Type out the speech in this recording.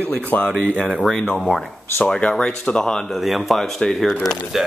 Cloudy, and it rained all morning. So I got rights to the Honda. The M5 stayed here during the day.